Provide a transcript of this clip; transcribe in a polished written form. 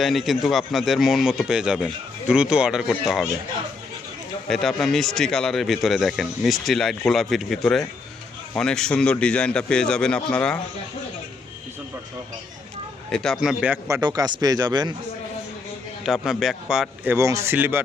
ডিজাইনই কিন্তু আপনাদের মন মতো পেয়ে যাবেন, দ্রুত অর্ডার করতে হবে। এটা আপনার মিষ্টি কালারের ভিতরে দেখেন, মিষ্টি লাইট গোলাপির ভিতরে অনেক সুন্দর ডিজাইনটা পেয়ে যাবেন আপনারা। এটা আপনার ব্যাক পার্টও কাজ পেয়ে যাবেন। এটা আপনার ব্যাক পার্ট এবং স্লিভার।